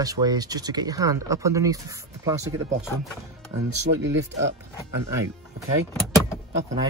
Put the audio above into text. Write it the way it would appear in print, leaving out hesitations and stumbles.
Best way is just to get your hand up underneath the plastic at the bottom and slightly lift up and out, okay? Up and out.